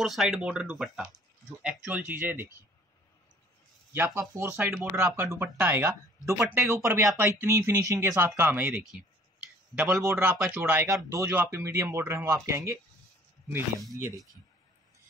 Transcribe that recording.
Four side border दुपट्टा, जो actual चीज है देखिए, ये आपका four side border आपका दुपट्टा आएगा। दुपट्टे के ऊपर भी आपका इतनी फिनिशिंग के साथ काम है। ये देखिए डबल बॉर्डर आपका चौड़ा आएगा और दो जो आपके मीडियम बॉर्डर हैं वो आपके आएंगे मीडियम। ये देखिए।